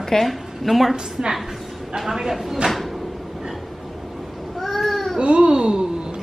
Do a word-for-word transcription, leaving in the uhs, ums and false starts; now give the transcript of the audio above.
Okay? No more snacks. I gotta get food. Ooh.